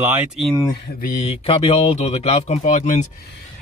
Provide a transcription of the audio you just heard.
Light in the cubbyhole or the glove compartment.